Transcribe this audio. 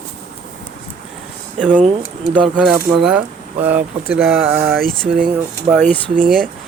এবং দরকার আপনারা প্রতিটা স্প্রিং বা স্প্রিংয়ে।